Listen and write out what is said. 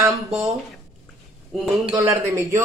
Jambo, $1 de millón.